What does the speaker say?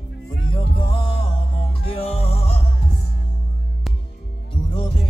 Frío como un dios, duro de